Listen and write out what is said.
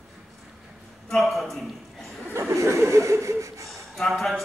Taka Timi. Taka.